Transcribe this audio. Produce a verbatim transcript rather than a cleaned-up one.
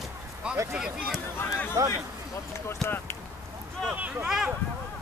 Πάμε, φύγε, φύγε. Πάμε. Κόψεις Κώστα.